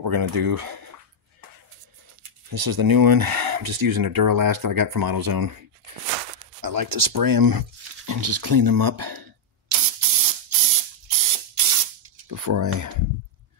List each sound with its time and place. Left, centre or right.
0.0 s speech: right
2.5 s speech: right
6.6 s a sound: right
12.3 s speech: right